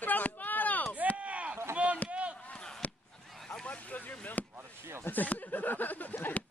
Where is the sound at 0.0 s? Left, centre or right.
Left.